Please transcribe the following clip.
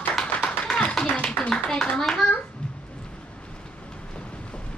それでは次の曲に行きたいと思います。